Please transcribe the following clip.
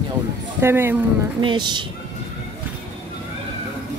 تمام ماشي.